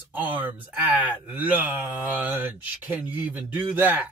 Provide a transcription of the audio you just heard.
Arms at lunch. Can you even do that?